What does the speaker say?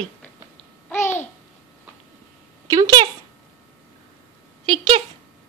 Give him a kiss. Say kiss.